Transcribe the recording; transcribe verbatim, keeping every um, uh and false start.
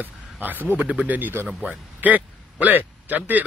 Ha, semua benda-benda ni, tuan dan puan. Okey? Boleh? Cantik.